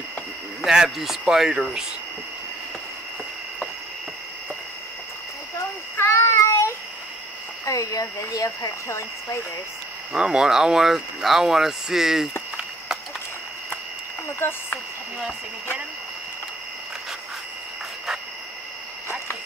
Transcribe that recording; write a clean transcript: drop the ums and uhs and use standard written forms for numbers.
Nab these spiders. Hi. Are you a video of her killing spiders? I want to see. Oh my gosh! You want to see me get him? I can't.